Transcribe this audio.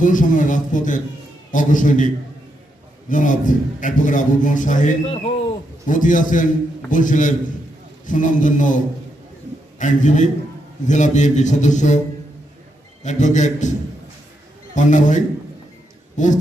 সংগ্রামের রাজপথের অগ্রসৈনিক জনাব অ্যাডভোকেট আবুল কালাম শাহীন। উপস্থিত আছেন বরিশালের সুনামধন্য আইনজীবী, জেলা বিএনপি সদস্য অ্যাডভোকেট পান্না ভাই।